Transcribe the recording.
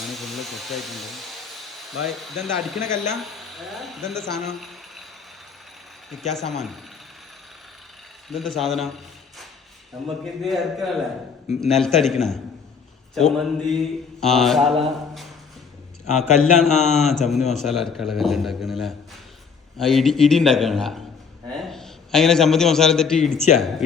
പണി ഫുള്ള് സെറ്റായിട്ടുണ്ട്. ബായ്, ഇതെന്താ അടിക്കണ കല്ല? ഇതെന്താ സാധനം? ക്യാ സാമാൻ? ഇതെന്താ സാധനം? നമുക്കിത് ഇറക്കല്ലേ. നിലത്തടിക്കണ. ചമ്മന്തി. ആ. മസാല. ആ കല്ലാണ്. ആ ചമ്മന്തി മസാല അരക്കാനുള്ള കല്ല് ഉണ്ടാക്കണല്ലേ? ആ ഇടി ഇടി ഉണ്ടാക്കണ. അങ്ങനെ ചമ്മന്തി മസാല തെറ്റി ഇടിച്ചാ.